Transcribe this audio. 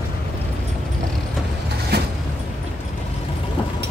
(no speech)